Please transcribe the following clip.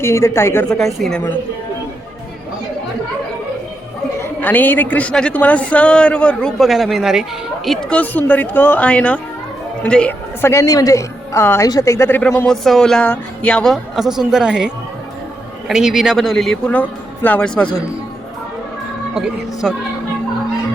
की इथे टायगरचं काय सीन आहे म्हणून. आणि इथे कृष्णाचे तुम्हाला सर्व रूप बघायला मिळणार आहे. इतकं सुंदर, इतकं आहे ना, म्हणजे सगळ्यांनी म्हणजे आयुष्यात एकदा तरी ब्रह्ममहोत्सवला यावं असं सुंदर आहे. आणि ही वीणा बनवलेली आहे पूर्ण फ्लावर्सपासून. Okay, sorry.